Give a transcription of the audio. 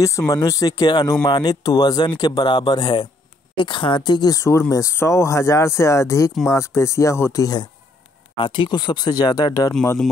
इस मनुष्य के अनुमानित वजन के बराबर है। एक हाथी की सूंड में 100,000 से अधिक मांसपेशियां होती है। हाथी को सबसे ज्यादा डर।